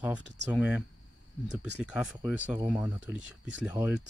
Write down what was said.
Auf der Zunge und ein bisschen Kaffeeröstaroma und natürlich ein bisschen Holz.